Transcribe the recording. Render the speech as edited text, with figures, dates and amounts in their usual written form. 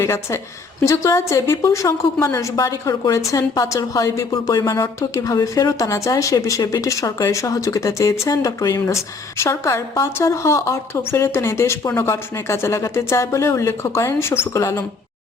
গেছে। যুক্তরাজ্যে বিপুল সংখ্যক মানুষ বাড়িঘর করেছেন। পাচার হয় বিপুল পরিমাণ অর্থ কিভাবে ফেরত আনা যায় সে বিষয়ে ব্রিটিশ সরকারের সহযোগিতা চেয়েছেন ডক্টর ইউনূস। সরকার পাচার হওয়া অর্থ ফেরত এনে দেশ পুনর্গঠনের কাজে লাগাতে চায় বলে উল্লেখ করেন শফিকুল আলম।